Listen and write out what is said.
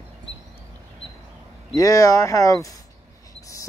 Yeah, I have.